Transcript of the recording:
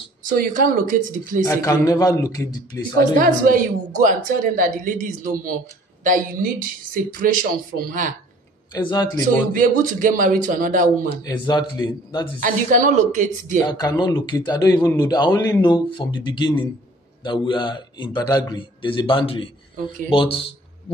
So you can't locate the place again. I can never locate the place. I don't Because that's even where you will go and tell them that the lady is no more, that you need separation from her. Exactly. So you'll be able to get married to another woman. Exactly. That is. And you cannot locate there. I cannot locate. I don't even know. I only know from the beginning that we are in Badagry. There's a boundary. Okay. But.